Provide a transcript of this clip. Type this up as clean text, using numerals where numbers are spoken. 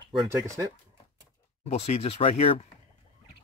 We're going to take a snip. We'll see just right here.